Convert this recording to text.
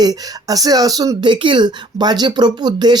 असे असून देखील बाजीप्रभू देश.